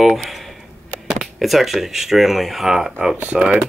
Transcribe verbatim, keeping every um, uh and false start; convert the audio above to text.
It's actually extremely hot outside.